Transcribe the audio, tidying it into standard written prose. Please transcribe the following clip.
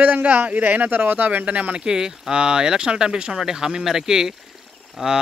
విధంగా ఇది అయిన తర్వాత వెంటనే మనకి ఎలక్షన్ టైంలో ఇచ్చినటువంటి హామీ మేరకి.